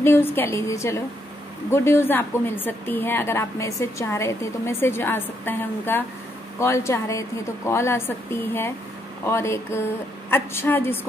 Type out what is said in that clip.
News कह लीजिए, चलो गुड न्यूज़ आपको मिल सकती है। अगर आप मैसेज चाह रहे थे तो मैसेज आ सकता है उनका, कॉल चाह रहे थे तो कॉल आ सकती है। और एक अच्छा जिसको